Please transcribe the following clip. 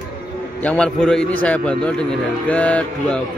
Yang Marlboro ini saya bandrol dengan harga